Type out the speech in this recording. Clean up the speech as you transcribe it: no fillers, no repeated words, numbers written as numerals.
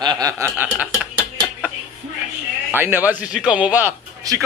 I never see she come over. She